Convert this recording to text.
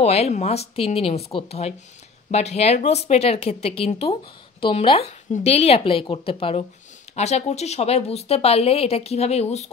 Oil must 3 দিন use করতে হয়, but hair growth স্প্রেটার ক্ষেত্রে কিন্তু তোমরা ডেলি অ্যাপ্লাই করতে পারো। আশা করছি সবাই বুঝতে পারলে এটা কিভাবে ইউজ।